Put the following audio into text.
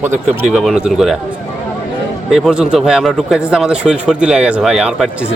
পদক্ষেপ নিবে আবার নতুন করে। এই পর্যন্ত ভাই আমরা ঢুকাইতেছি, আমাদের শরীর সর্দি লেগে গেছে ভাই, আমার পারতেছি।